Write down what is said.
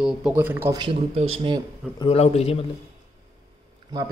Poco F1 का official group है उसमें रोल आउट हुई थी, मतलब वहाँ।